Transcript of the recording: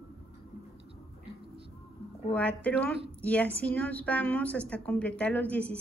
4, y así nos vamos hasta completar los 16.